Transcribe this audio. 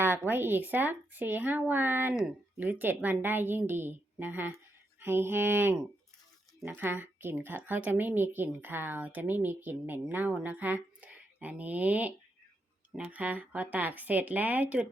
ากไว้อีกสัก 4-5 วันหรือ 7 วันได้ยิ่งดีนะคะ ให้แห้ง นะคะกลิ่นเขาจะไม่มีกลิ่นคาว จะไม่มีกลิ่นเหม็นเน่านะคะ อันนี้ นะคะ พอตากเสร็จแล้วจุด